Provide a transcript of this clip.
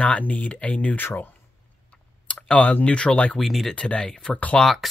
Not need a neutral. Neutral like we need it today for clocks.